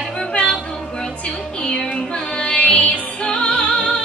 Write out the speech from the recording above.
Around the world to hear my song.